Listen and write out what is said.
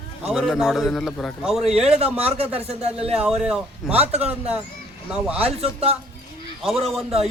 ಅವರು ನೋಡೋದನ್ನೆಲ್ಲ ಬರಕಿಲ್ಲ. ಅವರು ಹೇಳಿದ ಮಾರ್ಗದರ್ಶನದಲ್ಲಿ ಅವರ ಮಾತುಗಳನ್ನು ನಾವು ಆಲಿಸುತ್ತಾ ಅವರ ಒಂದು.